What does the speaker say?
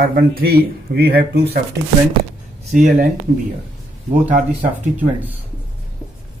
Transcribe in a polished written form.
Carbon 3, we have two substituents, Cl and Br. Both are the substituents.